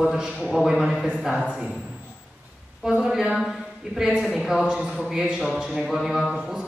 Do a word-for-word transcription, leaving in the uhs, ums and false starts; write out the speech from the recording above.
Podršku ovoj manifestaciji. Pozdravljam i predsjednika Općinskog vijeća općine Gornji Vakuf.